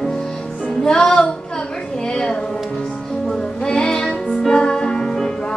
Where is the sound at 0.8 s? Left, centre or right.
Left.